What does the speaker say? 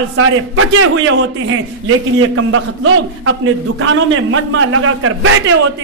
सारे पके हुए होते हैं, लेकिन ये कमबख्त लोग अपने दुकानों में मजमा लगाकर बैठे होते।